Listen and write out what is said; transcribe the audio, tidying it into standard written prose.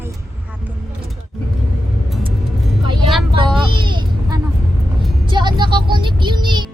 Ay, atin. Kaya Ayan po. Ano? Diyan nakakunik yun eh.